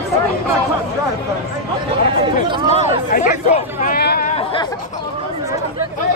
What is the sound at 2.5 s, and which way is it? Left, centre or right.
Chatter, centre.